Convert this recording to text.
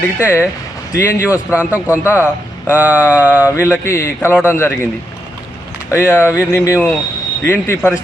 అడిగితే టీఎన్జీఓస్ ప్రాంతం కొంత వీళ్ళకి కలవడం జరిగింది. వీరిని మేము ఏంటి పరిస్థితి?